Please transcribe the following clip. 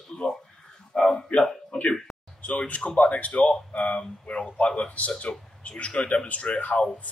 As well. Yeah, thank you. So we've just come back next door where all the pipework is set up. So we're just going to demonstrate how